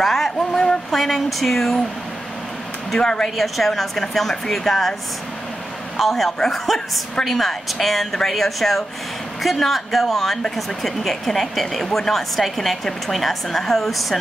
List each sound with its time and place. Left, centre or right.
0.0 s a sound: centre
0.9 s speech: centre
3.0 s speech: centre
3.3 s speech: centre
5.9 s speech: centre